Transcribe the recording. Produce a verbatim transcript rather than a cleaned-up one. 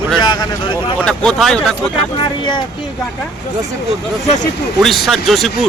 ওটা কোথায়? ওটা কোথায়? আপনার ইয়ে কি গাঁটা? যোশীপুর। উড়িষ্যার যোশীপুর।